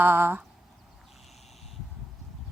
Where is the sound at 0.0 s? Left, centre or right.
Right.